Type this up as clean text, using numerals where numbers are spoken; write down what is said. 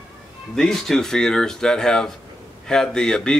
These two feeders that have had the bee